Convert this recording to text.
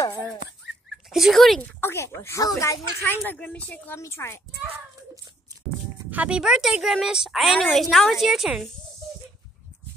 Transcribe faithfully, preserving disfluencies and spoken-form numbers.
It's recording. Okay, hello guys, we're trying the Grimace shake. Let me try it. Happy birthday, Grimace. Anyways, now it's your turn.